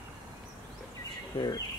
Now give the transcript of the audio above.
Here.